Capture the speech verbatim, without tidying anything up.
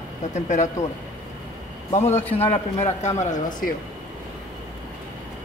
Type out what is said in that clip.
la temperatura. Vamos a accionar la primera cámara de vacío.